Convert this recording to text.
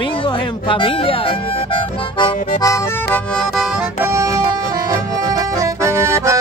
Domingos en familia.